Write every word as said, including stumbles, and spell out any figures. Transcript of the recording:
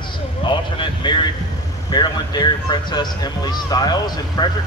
Alternate Mary, Maryland Dairy Princess Emily Stiles and Frederick.